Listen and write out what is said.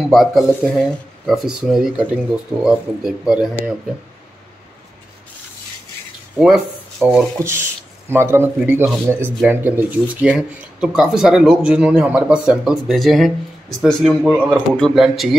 बात कर लेते हैं। काफ़ी सुनहरी कटिंग दोस्तों आप लोग देख पा रहे हैं यहाँ पे। OF और कुछ मात्रा में PD का हमने इस ब्लेंड के अंदर यूज़ किया है। तो काफ़ी सारे लोग जिन्होंने हमारे पास सैंपल्स भेजे हैं, स्पेशली उनको अगर होटल ब्लेंड चाहिए।